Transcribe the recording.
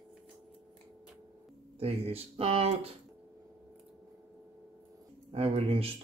Take this out. I will install.